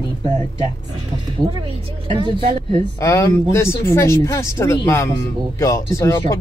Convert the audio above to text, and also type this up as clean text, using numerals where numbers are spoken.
Bird deaths as possible. What are we eating And developers who wanted There's some fresh pasta that Mum got, so I'll probably